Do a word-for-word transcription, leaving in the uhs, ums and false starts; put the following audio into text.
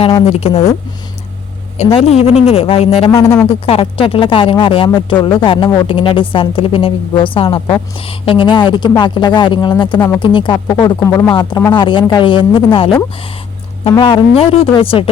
വന്നിരിക്കുന്നത്. എന്തായാലും ഈവനിങ്ങിൽ, വൈകുന്നേരമാണ് നമുക്ക് കറക്റ്റായിട്ടുള്ള കാര്യങ്ങൾ അറിയാൻ പറ്റുള്ളൂ. കാരണം വോട്ടിങ്ങിന്റെ അടിസ്ഥാനത്തിൽ പിന്നെ ബിഗ് ബോസ് ആണ്. അപ്പോൾ എങ്ങനെയായിരിക്കും ബാക്കിയുള്ള കാര്യങ്ങളെന്നൊക്കെ നമുക്ക് ഇനി കപ്പ് കൊടുക്കുമ്പോൾ മാത്രമാണ് അറിയാൻ കഴിയുക. എന്നിരുന്നാലും നമ്മൾ അറിഞ്ഞ ഒരു ഇത് വെച്ചിട്ട്.